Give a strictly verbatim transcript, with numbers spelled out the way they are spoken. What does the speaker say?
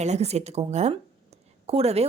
மிளகு சேர்த்துக்கோங்க. கூடவே.